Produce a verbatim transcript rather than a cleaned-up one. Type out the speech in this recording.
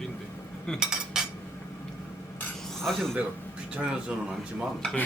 인데. 사실은 내가 귀찮아서는 않지만.